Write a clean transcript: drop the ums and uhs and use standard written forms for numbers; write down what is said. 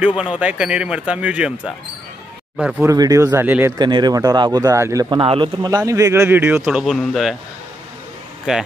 Video बनवत आहे कणेरी मठचा म्युझियमचा. भरपूर व्हिडिओ झालेले आहेत कणेरी मठावर अगोदर आलेले, पण आलो तर मला आणि वेगळं व्हिडिओ थोडं बनवून जाऊया काय.